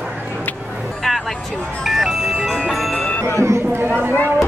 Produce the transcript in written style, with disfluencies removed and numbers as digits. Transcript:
At like 2. So.